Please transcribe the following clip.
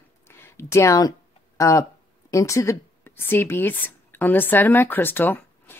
down into the seed beads on this side of my crystal.